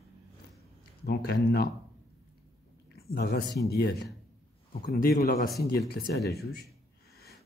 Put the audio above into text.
Donc عندنا la racine ديال، donc نديرو la racine ديال 3 على 2.